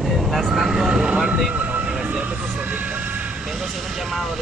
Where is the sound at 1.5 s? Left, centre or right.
Right.